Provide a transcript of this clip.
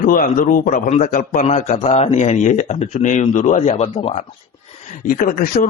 అందరూ ప్రబంధ కల్పన కథ అని అనుచునేయుందురు, అది అబద్ధమా. ఇక్కడ కృష్ణ.